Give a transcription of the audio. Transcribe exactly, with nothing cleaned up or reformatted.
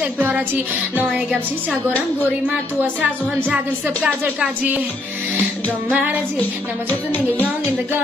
벼락치 너의 감시 사고란 구리 말투와 사소한 작은 습관들까지 더 말하지. 나머지 듣는 게 영인데.